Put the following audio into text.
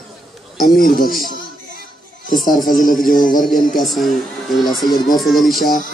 امير بخش دستار فضيلت جو ور ڏين پيا سائين قبلا سيد محفوظ علي شاهه.